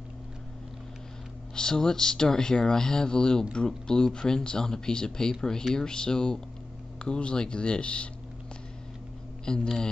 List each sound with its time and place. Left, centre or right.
1.5 s speech: centre
9.5 s speech: centre